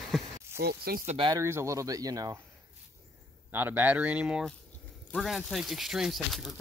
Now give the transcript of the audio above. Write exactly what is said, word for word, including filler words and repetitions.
Well, since the battery's a little bit, you know, not a battery anymore, we're gonna take extreme safety precautions.